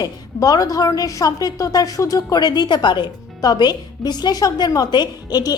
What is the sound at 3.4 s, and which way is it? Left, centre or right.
A woman's voice, left.